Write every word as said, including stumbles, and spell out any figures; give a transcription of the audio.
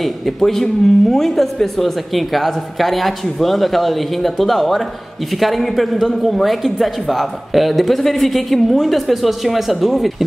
Depois de muitas pessoas aqui em casa ficarem ativando aquela legenda toda hora e ficarem me perguntando como é que desativava. É, depois eu verifiquei que muitas pessoas tinham essa dúvida.